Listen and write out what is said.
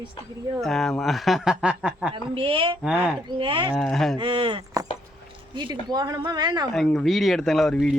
ஆமாம். தம்பி பாத்துக்குங்க. வீட்டுக்கு போகணுமா வேணாமா? எங்கள் வீடியோ எடுத்தாங்களா ஒரு வீடியோ.